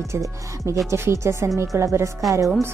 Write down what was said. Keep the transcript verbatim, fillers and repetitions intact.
മികച്ച ഫീച്ചർ സിനിമയ്ക്കുള്ള പുരസ്കാരവും.